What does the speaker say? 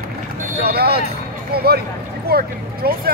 Good job, Alex. Come on, buddy. Keep working. Control.